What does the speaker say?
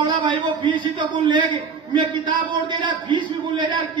भाई वो फीस ही तो कौन लेगे, मैं किताब और दे रहा, फीस भी कौन ले रहा।